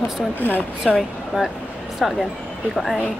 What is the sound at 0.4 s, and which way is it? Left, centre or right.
Speech, left.